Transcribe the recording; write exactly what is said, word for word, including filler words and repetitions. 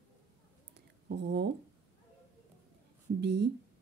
Ro, bi.